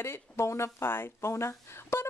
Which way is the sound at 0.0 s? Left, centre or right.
Left.